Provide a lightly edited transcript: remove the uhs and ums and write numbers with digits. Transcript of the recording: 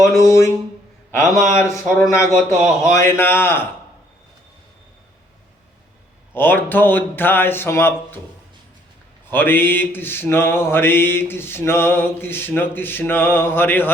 নই আমার শরণাগত হয় না। অর্ধ অধ্যায় সমাপ্ত। হরে কৃষ্ণ হরে কৃষ্ণ কৃষ্ণ কৃষ্ণ হরে।